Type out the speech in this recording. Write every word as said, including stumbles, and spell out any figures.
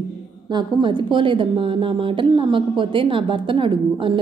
నాకు మతిపోలేదమ్మా, నా మాటలు నమ్మకపోతే నా భర్తను అడుగు అన్నది.